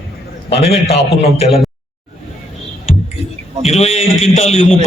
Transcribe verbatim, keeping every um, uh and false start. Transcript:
మనమే టాప్ ఉన్నాం తెలంగాణ. ఇరవై ఐదు క్వింటాలు, ముప్పై.